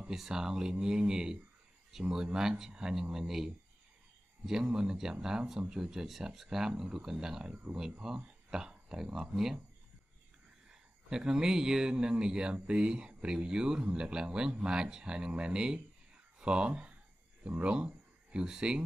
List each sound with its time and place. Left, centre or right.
0.1 s a man's voice: centre
4.7 s a man's voice: centre
10.7 s a man's voice: centre